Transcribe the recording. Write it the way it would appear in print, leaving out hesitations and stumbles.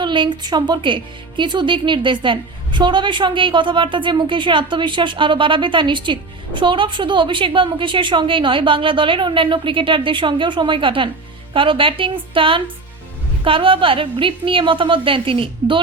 Length সম্পর্কে কিছু দিক নির্দেশ দেন। সৌরভের সঙ্গে এই কথাবার্তা যে মুকেশের আত্মবিশ্বাস আরও বাড়াবে তা নিশ্চিত। সৌরভ শুধু অভিষেক বা মুকেশের সঙ্গেই নয়, বাংলা দলের অন্যান্য ক্রিকেটারদের সঙ্গেও সময় কাটান। কারো ব্যাটিং স্টান্স, কারো আবার গ্রিপ নিয়ে মতামত দেন তিনি।